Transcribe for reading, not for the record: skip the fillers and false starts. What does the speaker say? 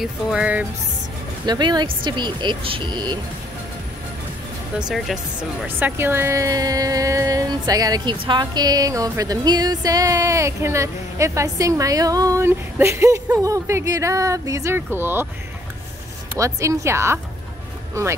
Euphorbs. Nobody likes to be itchy. Those are just some more succulents. I gotta keep talking over the music. And if I sing my own, they won't pick it up. These are cool. What's in here? Oh my